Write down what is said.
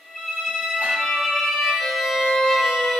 (no speech)